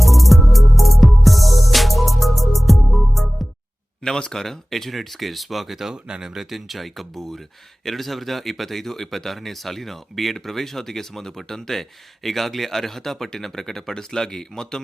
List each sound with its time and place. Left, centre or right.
0.0 s music: centre
4.0 s speech: centre